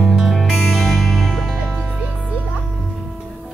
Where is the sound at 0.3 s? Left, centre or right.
Centre.